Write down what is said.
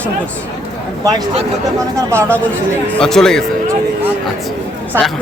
করছি 22টার মধ্যে মনে করেন 12টা করে চলে গেছে। চলে গেছে। আচ্ছা, এখন।